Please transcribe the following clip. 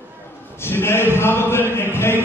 Sinead Hamilton and Kate.